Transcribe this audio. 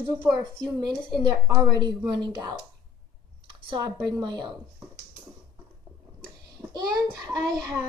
Use them for a few minutes and they're already running out. So I bring my own. And I have